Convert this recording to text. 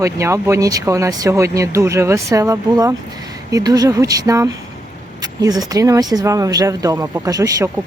Дня, бо нічка у нас сьогодні дуже весела була і дуже гучна. І зустрінемося з вами вже вдома. Покажу, що купила.